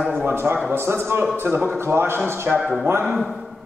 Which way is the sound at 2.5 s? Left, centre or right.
Right.